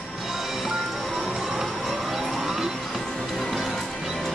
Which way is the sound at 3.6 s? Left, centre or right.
Centre.